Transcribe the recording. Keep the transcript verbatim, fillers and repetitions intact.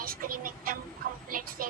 Ice cream એકદમ complete.